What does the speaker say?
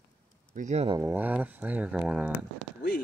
We got a lot of flair going on. We?